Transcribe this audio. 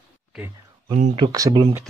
Oke, untuk sebelum kita